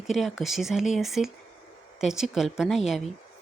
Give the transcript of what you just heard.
क्रिया कशी झाली असेल त्याची कल्पना यावी.